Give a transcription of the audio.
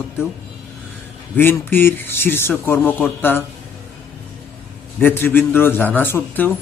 সত্ত্বেও, বিএনপির শীর্ষ কর্মকর্তা নেতৃবৃন্দ জানা সত্ত্বেও।